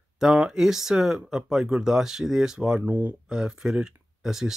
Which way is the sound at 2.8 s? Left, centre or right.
Right.